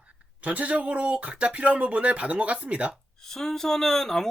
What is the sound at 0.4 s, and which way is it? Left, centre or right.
Speech, right.